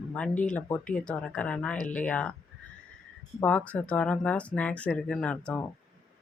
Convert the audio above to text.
வண்டியில் பொட்டியை திறக்கறேனா இல்லையா, பாக்ஸை திறந்தா ஸ்நாக்ஸ் இருக்குதுன்னு அர்த்தம்.